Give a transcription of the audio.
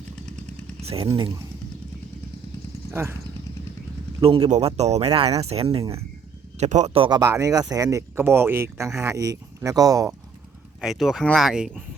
100,000อ่ะ ลุงแกบอกว่าต่อไม่ได้นะ100,000อ่ะ เฉพาะต่อกระบะนี่ก็แสนอีกกระบอกอีกต่างหากอีก แล้วก็ ไอตัวข้างล่างอีก